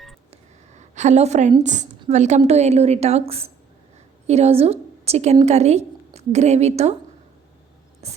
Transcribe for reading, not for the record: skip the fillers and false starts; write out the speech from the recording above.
Hello friends, welcome to Eluri talks. ఈరోజు chicken curry గ్రేవీతో.